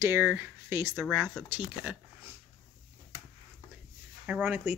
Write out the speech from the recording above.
Dare face the wrath of Tika. Ironically,